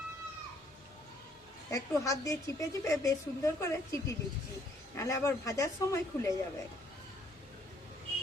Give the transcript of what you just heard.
একটু হাত দিয়ে চিপে চিপে বেশ সুন্দর করে চিটি নিচ্ছি, নাহলে আবার ভাজার সময় খুলে যাবে।